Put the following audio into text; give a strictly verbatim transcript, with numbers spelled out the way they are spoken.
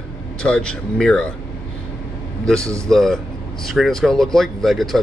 Touch Mira. This is the screen it's gonna look like, VegaTouch.